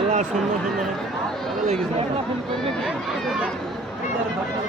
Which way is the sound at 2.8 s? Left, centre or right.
Centre.